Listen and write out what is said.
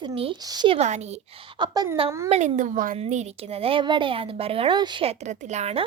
Me Shivani. അപ്പം നമ്മളിന്ന് വന്നിരിക്കുന്നത് എവിടെയാണെന്ന് പറയുകയാണ്, ക്ഷേത്രത്തിലാണ്.